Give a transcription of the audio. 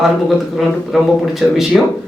ஆறுமுகத்துக்கு ரொம்ப ரொம்ப பிடிச்ச விஷயம்.